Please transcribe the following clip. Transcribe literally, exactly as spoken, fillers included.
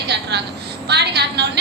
காட்டுறாங்க. பாடி காட்டின உடனே.